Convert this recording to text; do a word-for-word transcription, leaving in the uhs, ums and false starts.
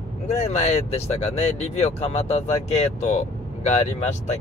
ぐらい前でしたかね、リビオ蒲田ザゲートがありました。